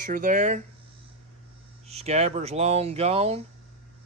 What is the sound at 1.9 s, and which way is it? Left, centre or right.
Speech, centre.